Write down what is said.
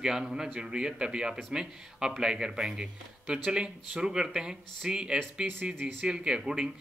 ज्ञान होना जरूरी है, तभी आप इसमें अप्लाई कर पाएंगे। तो चलें शुरू करते हैं। CSPCGCL के अकॉर्डिंग।